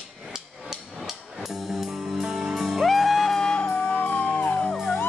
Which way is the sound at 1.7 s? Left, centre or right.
Centre.